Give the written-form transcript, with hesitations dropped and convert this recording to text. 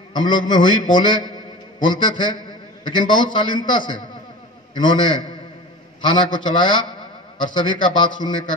हम लोग में हुई, बोलते थे, लेकिन बहुत शालीनता से इन्होंने थाना को चलाया और सभी का बात सुनने का।